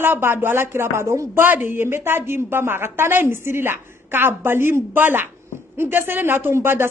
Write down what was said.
Ala b'a dɔn, Ala kira b'a dɔn, n ba de ye. N bɛ taa di n ba ma, a ka taa n'a ye misiri la k'a bali n ba la. N dɛsɛlen n'a to n ba da.